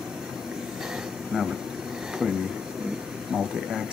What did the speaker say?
Now we're putting the multi-axial.